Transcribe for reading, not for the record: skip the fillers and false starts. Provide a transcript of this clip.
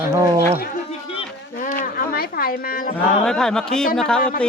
โอ้โห เอาไม้ไผ่มาแล้ว เอาไม้ไผ่มาคีบนะครับ FC.